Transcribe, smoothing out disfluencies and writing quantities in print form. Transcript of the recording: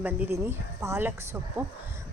ಬಂದಿದ್ದೀನಿ. ಪಾಲಕ್ ಸೊಪ್ಪು.